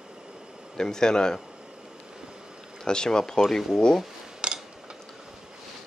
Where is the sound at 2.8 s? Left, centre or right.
Centre.